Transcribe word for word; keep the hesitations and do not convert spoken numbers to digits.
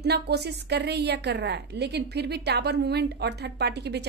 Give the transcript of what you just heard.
इतना कोशिश कर रही या कर रहा है, लेकिन फिर भी टावर मूवमेंट और थर्ड पार्टी के।